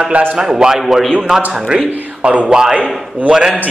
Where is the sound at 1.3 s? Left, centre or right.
Centre.